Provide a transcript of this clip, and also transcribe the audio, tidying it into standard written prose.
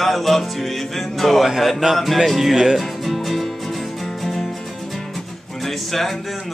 I loved you even though I had not met you yet. When they send in